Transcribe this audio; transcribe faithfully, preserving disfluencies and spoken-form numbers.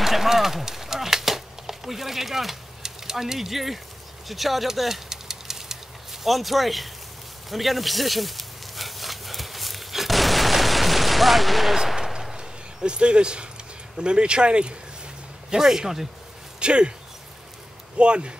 Take my rifle. All right, we're gonna get going. I need you to charge up there on three. Let me get in position. All right, guys. Let's do this. Remember your training. Yes, Three, two, one.